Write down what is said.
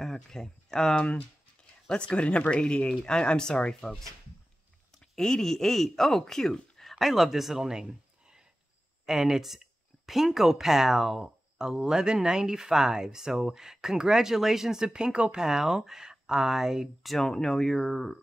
Okay. Let's go to number 88. I'm sorry, folks. 88. Oh, cute. I love this little name. And it's Pinko Pal, $11.95. So congratulations to Pinko Pal. I don't know your